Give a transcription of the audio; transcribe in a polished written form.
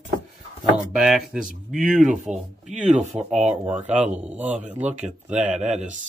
On the back, this beautiful, beautiful artwork. I love it. Look at that. That is